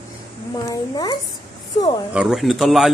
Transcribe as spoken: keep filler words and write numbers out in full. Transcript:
Minus four. هنروح نطلع.